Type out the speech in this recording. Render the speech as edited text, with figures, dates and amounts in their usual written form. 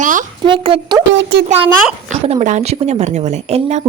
Welcome to YouTube channel. അപ്പോൾ നമ്മുടെ അൻഷിക്കുഞ്ഞൻ പറഞ്ഞ പോലെ എല്ലാ